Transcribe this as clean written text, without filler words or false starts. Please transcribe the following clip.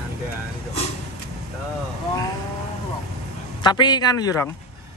Tapi nganu yo, Rong.